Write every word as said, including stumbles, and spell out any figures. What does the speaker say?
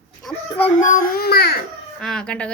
ആ, കണ്ടോ.